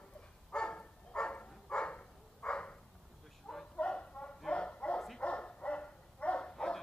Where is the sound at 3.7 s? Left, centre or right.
Left.